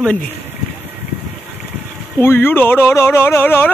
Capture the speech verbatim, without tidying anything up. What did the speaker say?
Bunny. ഉയ്യോടോ.